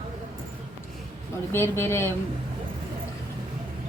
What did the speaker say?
ನೋಡಿ, ಬೇರೆ ಬೇರೆ.